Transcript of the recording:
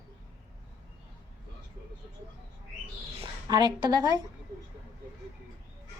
আর একটা দেখাই।